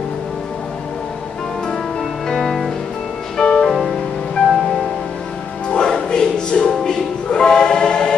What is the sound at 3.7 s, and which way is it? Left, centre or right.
Music, centre.